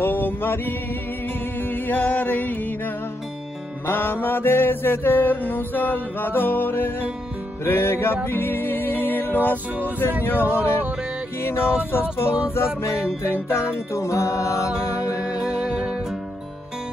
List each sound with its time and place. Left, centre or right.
0.0 s music: left
3.8 s mantra: left
8.3 s music: left
9.8 s mantra: left
12.8 s music: left
15.3 s music: centre